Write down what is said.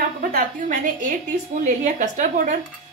आपको बताती हूँ, मैंने 1 टीस्पून ले लिया कस्टर्ड पाउडर।